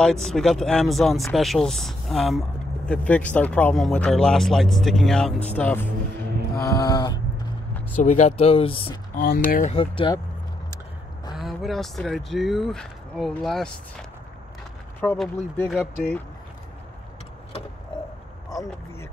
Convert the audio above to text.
Lights, we got the Amazon specials. It fixed our problem with our last light sticking out and stuff. So we got those on there hooked up. What else did I do? Oh, last probably big update on the vehicle.